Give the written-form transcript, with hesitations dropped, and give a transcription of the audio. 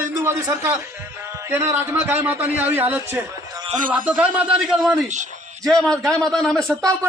હિન્દુવાદી સરકાર, તેના રાજમાં ગાય માતાની આવી હાલત છે અને વાતો ગાય માતાની કરવાની, જે ગાય માતાના અમે સત્તા ઉપર.